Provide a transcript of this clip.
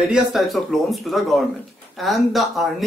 Various types of loans to the government, and the earning.